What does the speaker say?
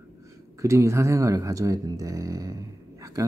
그림이 사생활을 가져야 된대. 약간.